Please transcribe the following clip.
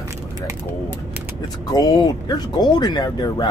Look at that gold. It's gold. There's gold in that there wrapper.